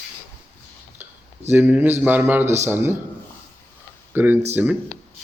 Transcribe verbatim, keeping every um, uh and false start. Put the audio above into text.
Zeminimiz mermer desenli. Granit zemin.